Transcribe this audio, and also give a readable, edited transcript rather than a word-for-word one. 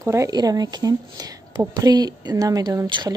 Кора ира мекунем. Попри намедонам чӣ хеле.